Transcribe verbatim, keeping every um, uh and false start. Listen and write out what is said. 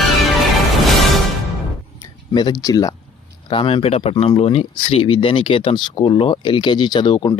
మెదక్ జిల్లా రామాయంపేట పట్టణంలోని శ్రీ విద్యానికేతన్ స్కూల్లో ఎల్కేజీ చదువుకుంటున్న.